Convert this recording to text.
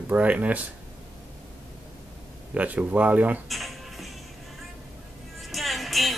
Brightness. You got your volume.